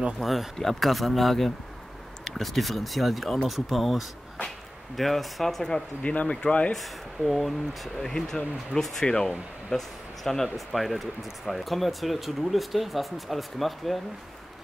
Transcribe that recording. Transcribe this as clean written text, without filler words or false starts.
Nochmal die Abgasanlage. Das Differential sieht auch noch super aus. Das Fahrzeug hat Dynamic Drive und hinten Luftfederung. Das Standard ist bei der dritten Sitzreihe. Kommen wir zu der To-Do-Liste. Was muss alles gemacht werden?